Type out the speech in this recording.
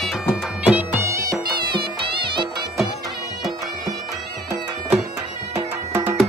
(no speech)